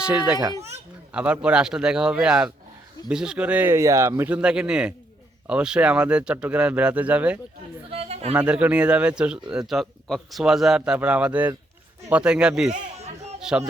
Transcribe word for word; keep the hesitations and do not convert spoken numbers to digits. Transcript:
শেষ দেখা, আবার পরে আসলে দেখা হবে। আর বিশেষ করে ইয়া মিঠুন দাকে নিয়ে অবশ্যই আমাদের চট্টগ্রামে বেড়াতে যাবে, ওনাদেরকেও নিয়ে যাবে কক্সবাজার, তারপরে আমাদের পতেঙ্গা বিচ সব।